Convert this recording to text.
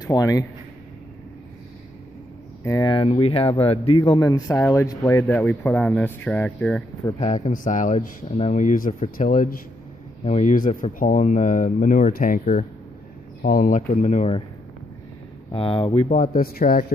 20. And we have a Degelman silage blade that we put on this tractor for packing silage, and then we use it for tillage, and we use it for pulling the manure tanker, hauling liquid manure. We bought this tractor.